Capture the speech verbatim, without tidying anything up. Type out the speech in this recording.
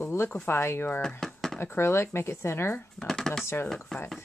Liquefy your acrylic, make it thinner, not necessarily liquefy it.